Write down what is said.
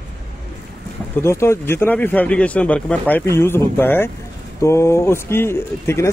तो दोस्तों जितना भी फैब्रिकेशन वर्क में पाइप यूज होता है तो उसकी थिकनेस।